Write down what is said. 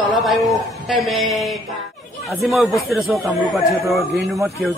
জলবায়ু সেমেকা। আজি মই উপস্থিত আছো কামৰূপা থিয়েটাৰৰ গ্ৰীণ ৰুমত। সেউজ।